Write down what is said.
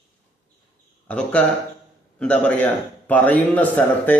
അതൊക്കെ എന്താ പറയുക, പറയുന്ന സ്ഥലത്തെ.